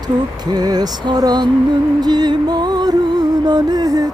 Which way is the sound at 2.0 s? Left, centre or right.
Right.